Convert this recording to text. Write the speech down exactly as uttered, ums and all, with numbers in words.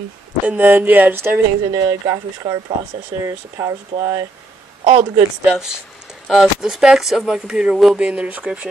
And then, yeah, just everything's in there, like graphics card, processors, the power supply, all the good stuffs. Uh, the specs of my computer will be in the description.